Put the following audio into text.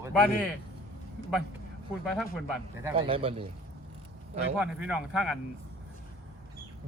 บ้านนี้ บ้านพูดไปทางฝุ่นบัน ทางไหนบัดนี้ อวยพรให้พี่น้องทางอัน